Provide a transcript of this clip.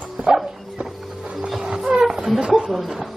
Anda